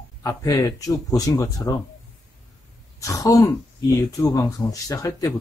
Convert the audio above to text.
앞에 쭉 보신 것처럼 처음 이 유튜브 방송을 시작할 때부터.